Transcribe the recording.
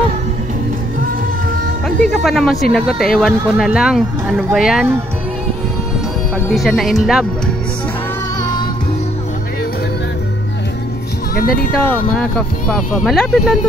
Pag di ka pa naman sinagot, ewan ko na lang. Ano ba yan? Pag di siya na in love. Ganda dito, mga kafafa. Malapit lang to.